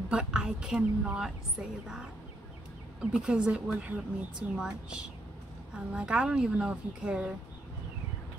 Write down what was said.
But I cannot say that because it would hurt me too much. And like, I don't even know if you care.